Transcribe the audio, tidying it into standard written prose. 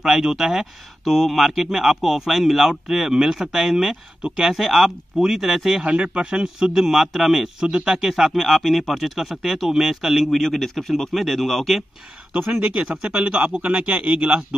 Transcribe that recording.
Price होता है। तो मार्केट में आपको ऑफलाइन मिलावट मिल सकता है इनमें। तो कैसे आप पूरी तरह से 100% शुद्ध मात्रा में, शुद्धता के साथ में आप इन्हें परचेज कर सकते हैं, तो मैं इसका लिंक वीडियो के डिस्क्रिप्शन बॉक्स में दे दूंगा। ओके, तो फ्रेंड देखिए, सबसे पहले तो आपको करना क्या है, एक गिलास।